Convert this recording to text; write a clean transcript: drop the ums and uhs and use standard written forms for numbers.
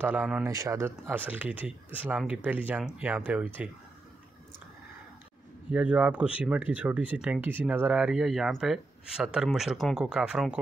तआला अन्हु ने शहादत हासिल की थी। इस्लाम की पहली जंग यहाँ पे हुई थी। यह जो आपको सीमेंट की छोटी सी टंकी सी नज़र आ रही है, यहाँ पे 70 मुशरिकों को, काफरों को।